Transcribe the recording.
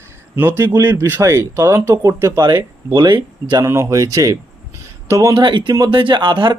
নথিগুলির বিষয়ে তদন্ত করতে পারে বলেই জানানো হয়েছে। তো বন্ধুরা, ইতিমধ্যে যে আধার